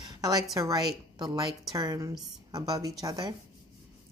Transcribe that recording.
I like to write the like terms above each other.